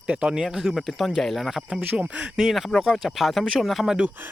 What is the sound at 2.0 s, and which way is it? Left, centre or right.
Speech, right.